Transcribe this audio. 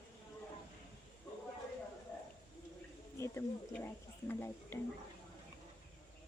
એ તો મૂકી રાખીશ મેં લાઈફ ટાઈમ.